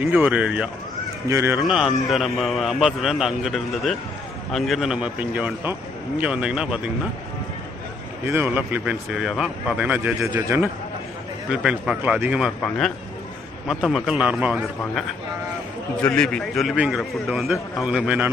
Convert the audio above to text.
இங்கே ஒரு ஏரியா, இங்கே ஒரு ஏரியானா அந்த நம்ம அம்பாசிடர் அந்த அங்கிட்டு இருந்தது. அங்கேருந்து நம்ம இப்போ இங்கே வந்துட்டோம். இங்கே வந்தீங்கன்னா பார்த்தீங்கன்னா இதுவும் உள்ள பிலிப்பைன்ஸ் ஏரியா தான். பார்த்தீங்கன்னா ஜே ஜே ஜேஜன்னு பிலிப்பைன்ஸ் மக்கள் அதிகமாக இருப்பாங்க. மற்ற மக்கள் நார்மலாக வந்திருப்பாங்க. ஜொல்லிபிங்கிற ஃபுட்டு வந்து அவங்களுக்கு மெயினான.